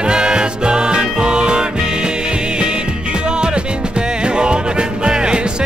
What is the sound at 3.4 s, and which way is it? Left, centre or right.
Music, right.